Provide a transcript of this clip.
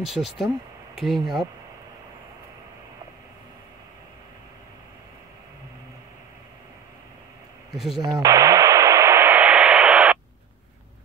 System keying up. This is analog.